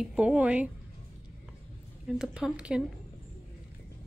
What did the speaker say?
Boy. And the pumpkin.